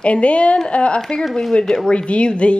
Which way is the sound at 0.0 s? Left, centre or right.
Left.